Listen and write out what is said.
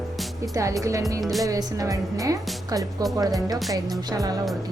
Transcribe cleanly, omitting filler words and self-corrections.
ఈ తాలికలన్నీ ఇందులో వేసిన వెంటనే కలుపుకోకూడదండి. ఒక 5 నిమిషాలు అలా.